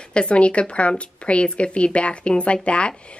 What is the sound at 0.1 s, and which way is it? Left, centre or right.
A woman's voice, left.